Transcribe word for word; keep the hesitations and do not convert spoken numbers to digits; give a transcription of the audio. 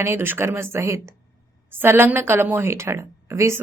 દુષ્કર્મ સહિત સંલગ્ન કલમો હેઠળ વીસ.